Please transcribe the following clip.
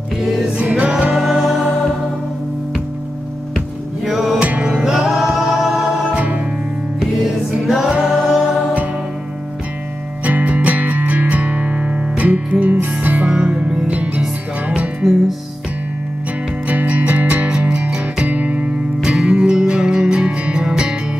Is enough. Your love is enough. Who can find me in this darkness? Who alone can help me?